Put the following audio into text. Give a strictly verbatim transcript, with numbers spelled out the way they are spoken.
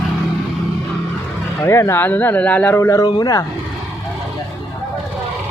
Ayan, na ano na, nalalaro-laro mo na.